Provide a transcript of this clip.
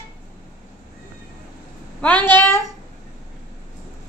வாங்க.